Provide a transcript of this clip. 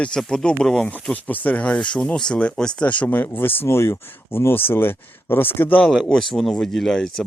По добривам, хто спостерігає, що вносили, ось те, що ми весною вносили, розкидали, ось воно виділяється.